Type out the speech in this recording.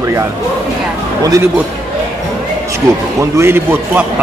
Obrigado. Quando ele botou. Desculpa, quando ele botou a